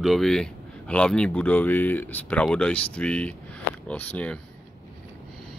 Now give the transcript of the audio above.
Hlavní budovy zpravodajství vlastně.